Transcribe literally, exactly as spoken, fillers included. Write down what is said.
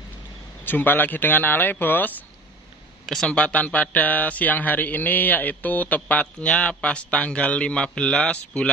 Jumpa lagi dengan Ale, bos. Kesempatan pada siang hari ini yaitu tepatnya pas tanggal lima belas bulan.